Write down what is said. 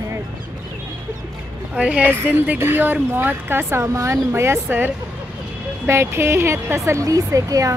और है ज़िंदगी और मौत का सामान मयस्सर, बैठे हैं तसल्ली से।